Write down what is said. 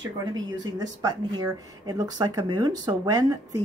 You're going to be using this button here. It looks like a moon. So when the